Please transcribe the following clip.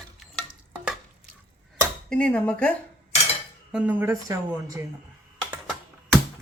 ഇനി നമുക്ക് ഒന്നും കൂടെ സ്റ്റൗ ഓൺ ചെയ്യണം.